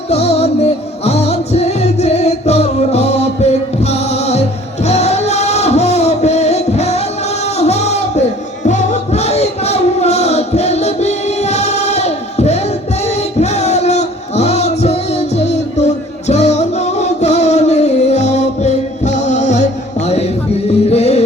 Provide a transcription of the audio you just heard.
জনগণে আছে যে তোর অপেক্ষায়। খেলা হবে, খেলা হবে, কোথায় কাউয়া খেলবি আয়। খেলতে খেলা আছে যে তোর জনগণে অপেক্ষায়। আয় ফিরে।